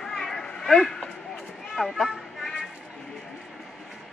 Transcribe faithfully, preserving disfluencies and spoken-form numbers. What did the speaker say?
Ừ. Tao.